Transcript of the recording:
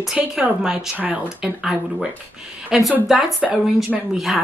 Take care of my child and I would work. And so that's the arrangement we had.